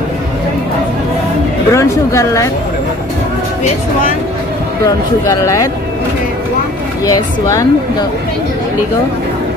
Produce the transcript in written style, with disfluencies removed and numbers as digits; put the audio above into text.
Brown sugar light. Which one? Brown sugar light. Okay, one. Yes, one. The legal.